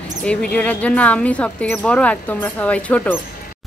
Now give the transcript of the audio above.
এই ভিডিওটার জন্য আমি সব থেকে বড় আর তোমরা সবাই ছোট।